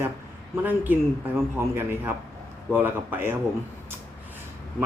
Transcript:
บๆมานั่งกินไปพร้อมๆกันเลยครับรอแล้วกับไปครับผม